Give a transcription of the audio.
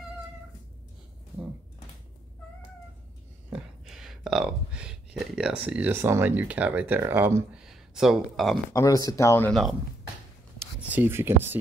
Oh, yeah, so you just saw my new cat right there. I'm gonna sit down and see if you can see.